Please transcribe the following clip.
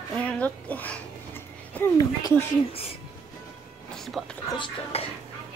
And look, the notifications. Just a popsicle stick.